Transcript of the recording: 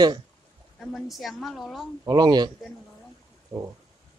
Lamun siang mah lolong. Lolongnya. Juga nu lolong. Tuh.